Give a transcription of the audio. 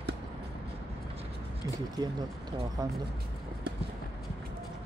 Insistiendo, trabajando.